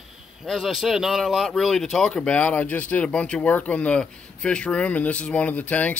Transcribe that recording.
As I said, not a lot really to talk about. I just did a bunch of work on the fish room, and this is one of the tanks.